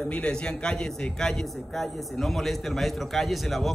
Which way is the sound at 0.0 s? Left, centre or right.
Centre.